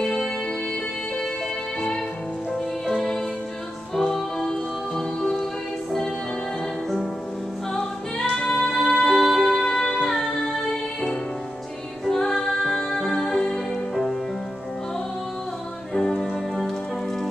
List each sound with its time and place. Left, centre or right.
0.0 s music: centre
3.9 s music: centre
7.7 s music: centre
12.1 s music: centre
15.9 s music: centre